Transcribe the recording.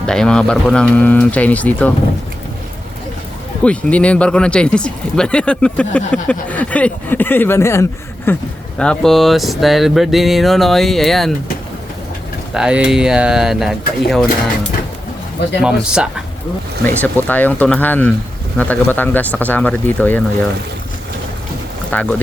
Dahil mga barko ng Chinese dito. Uy, hindi na yung barko ng Chinese. Iba na yan. Iba na yan. Tapos, dahil birthday ni Nonoy, ayan. Tayo ay nagpaihaw ng mamsa. May isa po tayong tunahan na taga Batangas na kasama rin dito. Ayan o, ayan. Tago.